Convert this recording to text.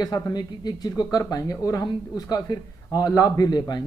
साथ हम एक चीज़ को कर पाएंगे और हम उसका फिर लाभ भी ले पाएंगे।